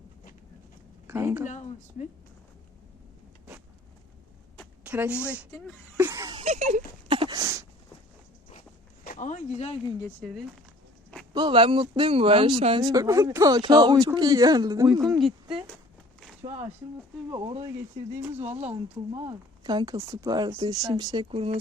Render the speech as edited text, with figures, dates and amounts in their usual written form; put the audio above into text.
Kanka. Neydi la o ismi? Kereş. Nurettin mi? Ama güzel gün geçirdik. Bu ben mutluyum bu arada şu an çok mutluyum abi. mutlu. Şu an uykum Kahve çok iyi geldi değil mi? Uykum gitti. Şu an aşırı mutluyum ve orada geçirdiğimiz valla unutulmaz. Kanka süperdi. Süper. Şimşek vurması.